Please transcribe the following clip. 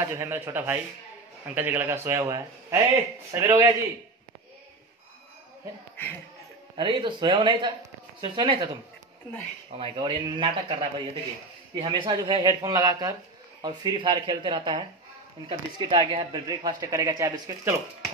जो है मेरा छोटा भाई अंकल जी का लड़का सोया हुआ है। सवेर हो गया जी। अरे ये तो सोया हुआ नहीं था, सोया नहीं था तुम? नहीं। ओ my God, ये नाटक कर रहा है भाई। ये देखिए, ये हमेशा जो है हेडफोन लगाकर और फ्री फायर खेलते रहता है। इनका बिस्किट आ गया है, ब्रेकफास्ट करेगा, चाय बिस्किट। चलो।